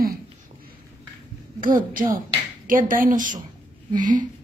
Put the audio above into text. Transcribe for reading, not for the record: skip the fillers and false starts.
Good job. Get dinosaur.